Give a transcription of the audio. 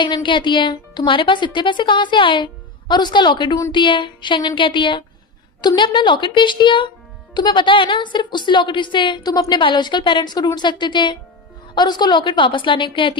शेंगनन कहती है, तुम्हारे पास इतने पैसे कहाँ से आए? और उसका लॉकेट ढूंढती है। शेंगनन कहती है, तुमने अपना लॉकेट बेच दिया? तुम्हें पता है ना सिर्फ उस लॉकेट से तुम अपने बायोलॉजिकल पेरेंट्स को ढूंढ सकते थे। और उसको लॉकेट वापस लाने को कहती।